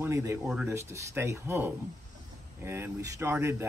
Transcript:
They ordered us to stay home, and we started.